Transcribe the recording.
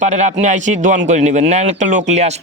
পারের আপনি আইসি দোয়ান করে নেবেন, না একটা লোক নিয়ে আসবেন।